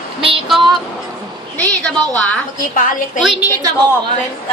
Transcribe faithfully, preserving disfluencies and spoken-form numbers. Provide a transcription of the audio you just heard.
มีก็ นี่จะบอกว่า เมื่อกี้ป้าเรียกเส้น อุ้ยนี่จะบอกว่า เส้น